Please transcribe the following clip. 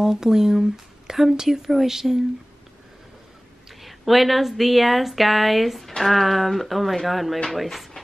Bloom come to fruition. Buenos dias, guys. Oh my god, my voice.